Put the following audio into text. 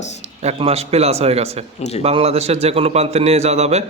1 মাস plus হয়ে গেছে। বাংলাদেশের যে কোনো প্রান্তে নিয়ে যাওয়া যাবে।